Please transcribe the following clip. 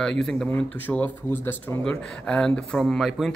Using the moment to show off who's the stronger. And from my point.